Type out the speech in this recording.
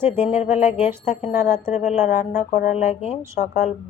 দিনের বেলা গ্যাস থাকে না, রাতের বেলা রান্না করা লাগে। সকাল।